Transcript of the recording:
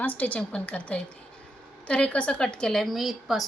Stitching पण करता येते. तर हे कसं कट केलं आहे मी इथपासून.